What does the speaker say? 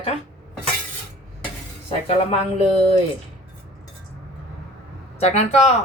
นะคะ ใส่กะละมังเลย จากนั้นก็